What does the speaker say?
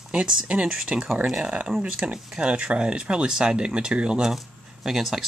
It's an interesting card. I'm just going to kind of try it. It's probably side deck material, though, against like